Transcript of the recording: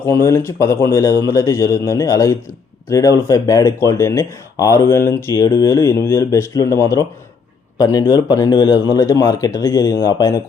11,000 నుంచి 11,500 అయితే జరుగుతుందండి. అలాగే 355 బ్యాడ్ క్వాలిటీ అండి, 6,000 నుంచి 7,000, 8,000. బెస్ట్లు ఉంటే మాత్రం 12,000, 12,500 అయితే మార్కెట్ అయితే జరిగింది. ఆ పైన.